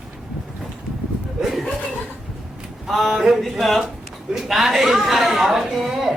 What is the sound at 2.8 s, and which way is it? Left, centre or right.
A woman's voice, centre.